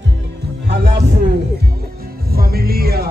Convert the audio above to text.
Halafu familia.